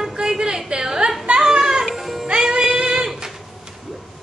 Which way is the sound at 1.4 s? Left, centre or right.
Centre.